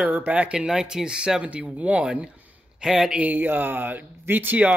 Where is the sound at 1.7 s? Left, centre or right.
Right.